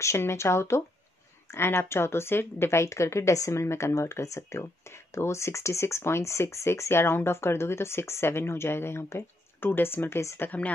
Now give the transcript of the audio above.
में चाहो तो, एंड आप चाहो तो उसे डिवाइड करके डेसिमल में कन्वर्ट कर सकते हो। तो 66.66 या राउंड ऑफ कर दोगे तो 67 हो जाएगा। यहाँ पे 2 डेसिमल प्लेसेस तक हमने।